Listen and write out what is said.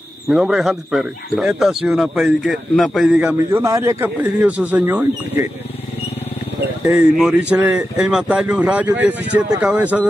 Mi nombre es Andy Pérez. Esta ha sido una pediga millonaria que ha pedido ese señor. Porque morirse, matarle un rayo 17 cabezas de